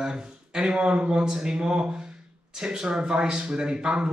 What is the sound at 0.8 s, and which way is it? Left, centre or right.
Speech, right.